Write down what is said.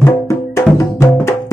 (no speech)